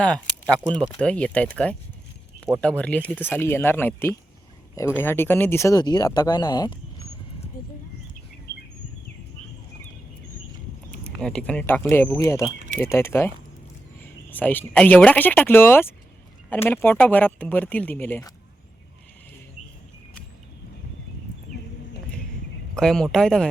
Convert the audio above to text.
हा, टाकून बघतोय येत आहेत काय. पोटा भरली असली तर साली येणार नाहीत ती. हे बघा, ह्या ठिकाणी दिसत होती, आता काय नाही आहेत. या ठिकाणी टाकले आहे, बघूया आता येत आहेत काय. साईश, अरे एवढा कशाक टाकलोस? अरे मला पोटा भरतील ती मेले. काय मोठा आहे का काय?